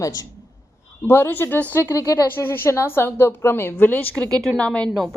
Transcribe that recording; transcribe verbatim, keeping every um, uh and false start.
Bharuch district cricket એસોસિએશનના સંયુક્ત ઉપક્રમે વિલેજ ક્રિકેટ ટુર્નામેન્ટનો.